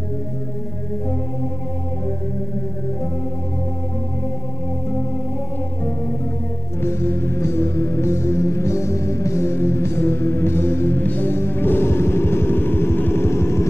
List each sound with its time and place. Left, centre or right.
6.8 s music: left